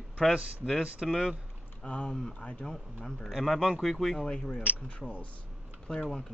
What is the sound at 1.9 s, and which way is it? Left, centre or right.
Speech, left.